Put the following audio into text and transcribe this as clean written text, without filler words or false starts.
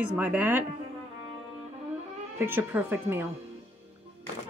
My bad. Picture perfect meal.